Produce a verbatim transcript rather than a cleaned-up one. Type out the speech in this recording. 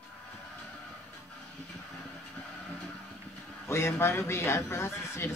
Oh yeah, and by the way, I forgot to say this.